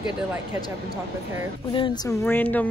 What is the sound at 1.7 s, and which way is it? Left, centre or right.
Speech, centre.